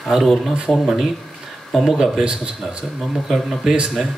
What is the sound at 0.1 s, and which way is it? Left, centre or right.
A man's voice, centre.